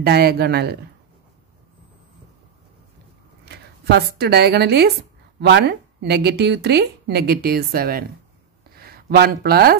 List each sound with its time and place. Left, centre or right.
0.0 s speech: right
3.4 s speech: right